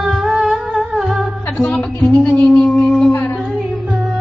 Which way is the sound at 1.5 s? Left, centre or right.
Left.